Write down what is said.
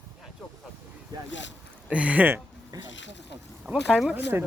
Yani çok ufak. Gel gel. Ama kaymak istedim.